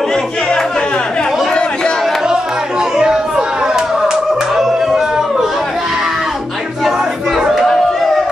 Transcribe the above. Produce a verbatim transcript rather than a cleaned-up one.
Легенда! Легенда! Отец.